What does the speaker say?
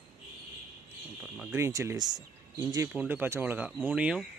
அப்புறமா green chillies, இஞ்சி பூண்டு பச்சை மிளகா மூணையும்.